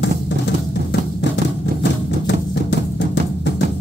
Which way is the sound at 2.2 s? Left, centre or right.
Left.